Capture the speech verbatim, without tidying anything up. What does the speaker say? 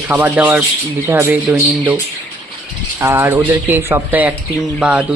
খাবার দাবার দিতে হবে দৈনন্দিন। আর ওদেরকে সপ্তাহে একদিন বা দু।